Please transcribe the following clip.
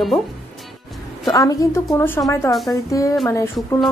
নেব। তো আমি কিন্তু কোনো সময় তরকারিতে মানে শুকনো।